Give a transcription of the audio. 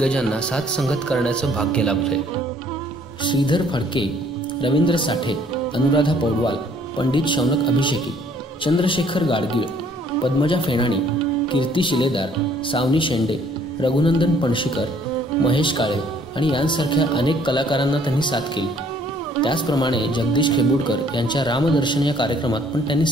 दिग्गजांना साथ संगत करण्याचं भाग्य लाभलंय. श्रीधर फडके, रवींद्र साठे, अनुराधा पौडवाल, पंडित शौनक अभिषेकी, चंद्रशेखर गाडगीळ, पद्मजा फेणाणी, कीर्ती शिलेदार, सावनी शेंडे, रघुनंदन पणशीकर, महेश काळे आणि यांसारख्या अनेक कलाकारांना त्यांनी साथ केली. त्याचप्रमाणे जगदीश खेबुडकर यांच्या रामदर्शन या कार्यक्रमात पण त्यांनी.